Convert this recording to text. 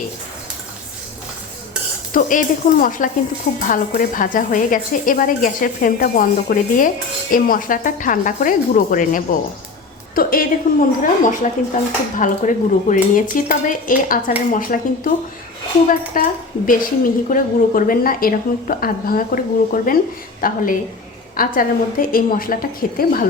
তো এই দেখুন মশলা কিন্তু খুব ভালো করে ভাজা হয়ে গেছে। এবারে গ্যাসের ফ্লেমটা বন্ধ করে দিয়ে এই মশলাটা ঠান্ডা করে গুঁড়ো করে নেব। তো এই দেখুন বন্ধুরা, মশলা কিন্তু আমি খুব ভালো করে গুঁড়ো করে নিয়েছি। তবে এই আচারের মশলা কিন্তু খুব একটা বেশি মিহি করে গুঁড়ো করবেন না, এরকম একটু আধ ভাঙা করে গুঁড়ো করবেন, তাহলে আচারের মধ্যে এই মশলাটা খেতে ভালো।